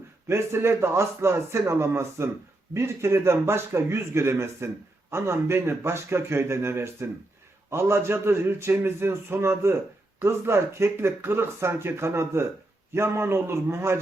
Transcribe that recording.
Verseler de asla sen alamazsın. Bir kereden başka yüz göremezsin. Anam beni başka köyde ne versin? Alacadır ilçemizin son adı. Kızlar keklik kırık sanki kanadı. Yaman olur muhacir.